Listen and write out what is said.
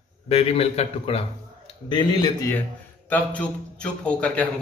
Dairy milk का टुकड़ा daily लेती है, तब चुप चुप होकर के हम।